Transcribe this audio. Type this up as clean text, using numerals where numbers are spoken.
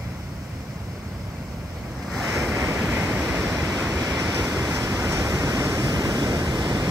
(no speech)